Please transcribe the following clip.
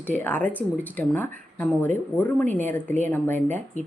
அரைச்சி முடிச்சிட்டோம்னா நம்ம ஒரு மணி நேரத்துலேயே நம்ம இந்த